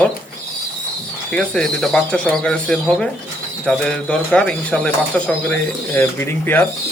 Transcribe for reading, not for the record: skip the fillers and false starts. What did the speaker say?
ঠিক আছে, দুটো বাচ্চা সহকারে সেল হবে, যাদের দরকার ইনশাল্লাহ বাচ্চা সহকারে ব্রিডিং পেয়ার।